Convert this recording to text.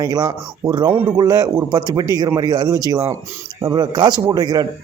வாங்கிக்கலாம். ஒரு ரவுண்டுக்குள்ளே ஒரு 10 பெட்டி இருக்கிற மாதிரி அது வச்சுக்கலாம். அப்புறம் காசு போட்டு வைக்கிற.